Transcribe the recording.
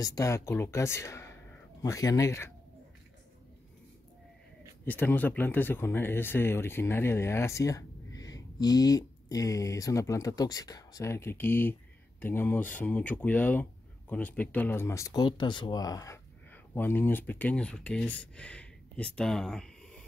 Esta colocasia, magia negra. Esta hermosa planta es originaria de Asia y es una planta tóxica, o sea que aquí tengamos mucho cuidado con respecto a las mascotas o a niños pequeños, porque es esta